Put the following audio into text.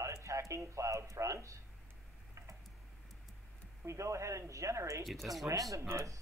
Attacking CloudFront. We go ahead and generate Geht das some los? Randomness.